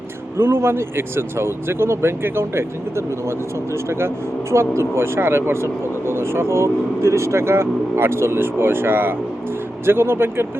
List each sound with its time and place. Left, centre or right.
0.3 s speech: right
4.5 s speech: right